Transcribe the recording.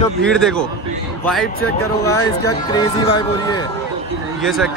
तो भीड़ देखो, वाइब चेक करो गाइस, क्या क्रेजी वाइब हो रही है। ये चेक।